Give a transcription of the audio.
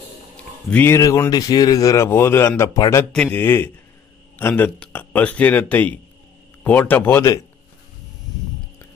வீறு கொண்டு சீறுகிற போது அந்த படத்தின் அந்த வஸ்திரத்தை போட்ட போது.